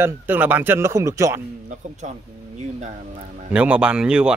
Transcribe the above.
Tức là bàn chân nó không được tròn. Ừ, nó không tròn như là Nếu mà bàn như bọn.